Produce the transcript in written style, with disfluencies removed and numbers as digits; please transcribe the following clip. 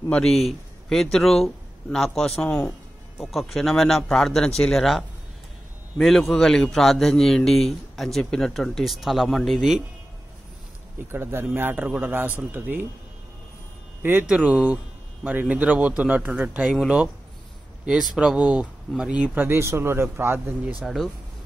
మరి పేతురు నా కోసం ఒక క్షణమైన ప్రార్థన చేయలేరా, మేలుకోగలిగి ప్రార్థన చేయండి అని చెప్పినటువంటి స్థలం అండి ఇది. ఇక్కడ దాని మ్యాటర్ కూడా రాసి ఉంటుంది. పేతురు మరి నిద్రపోతున్నటువంటి టైములో యేసు ప్రభు మరి ఈ ప్రదేశంలోనే ప్రార్థన చేశాడు.